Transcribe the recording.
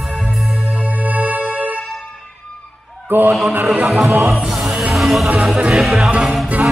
Con una ruca famosa, la boda la celebraba.